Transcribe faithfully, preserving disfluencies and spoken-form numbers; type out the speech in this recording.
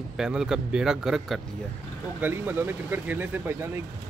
Panel का बेड़ा गर्क कर दिया है। तो गली मोहल्लों में क्रिकेट खेलने से भाईजान एक।